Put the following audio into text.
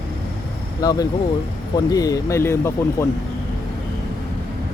เราเป็นผู้คนที่ไม่ลืมพระคุณคน